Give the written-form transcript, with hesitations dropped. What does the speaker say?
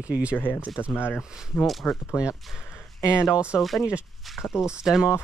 You can use your hands, it doesn't matter. It won't hurt the plant. And also, then you just cut the little stem off.